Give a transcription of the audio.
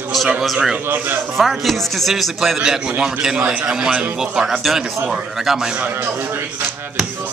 The struggle is real. But Fire Kings can seriously play the deck with one Rekindling and one Wolfbark. I've done it before, and I got my invite.